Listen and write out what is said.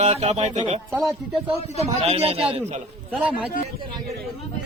का माहिती आहे का? चला तिथे चला, तिथे माहिती द्यायची नाही, नाही, अजून. चला. चला माहिती.